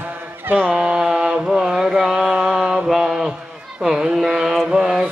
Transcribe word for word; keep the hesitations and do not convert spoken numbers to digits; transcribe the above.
Thavarā va anava.